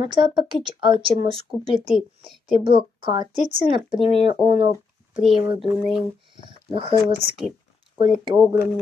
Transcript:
Otvara pakić, ali ćemo skupljati te blok kartice, na primjer ono prijevodu na hrvatski, ko neke ogromne.